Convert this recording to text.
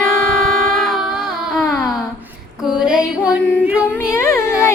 குறை ஒன்றும் இல்லை.